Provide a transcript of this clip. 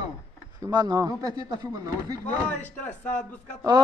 Filmar não. Não precisa tá filmando não. O vídeo Vai, estressado, buscar.